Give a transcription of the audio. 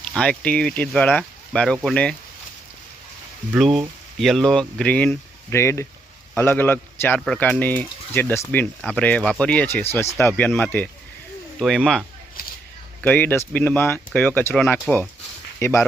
આ એક્ટિવિટી દ્વારા બાળકોને blue, yellow, green, red અલગ અલગ ચાર પ્રકારની જે ડસ્ટબિન આપણે વાપરીએ છીએ સ્વચ્છતા અભિયાન માટે, તો એમાં કઈ ડસ્ટબિનમાં કયો કચરો નાખવો એ બાળકો.